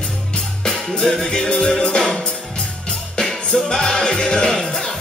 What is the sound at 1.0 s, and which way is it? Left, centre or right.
Music, centre.